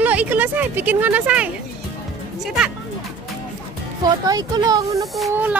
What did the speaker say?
Lo iku lo saya bikin ngono saya. Saya tak foto iku lo ngono ku.